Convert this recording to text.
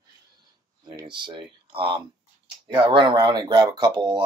You can see. Yeah, I run around and grab a couple.